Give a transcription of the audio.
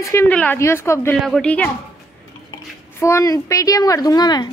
Ice cream दिला दियो उसको, अब्दुल्ला को, ठीक है? फोन पेटीएम कर दूंगा मैं।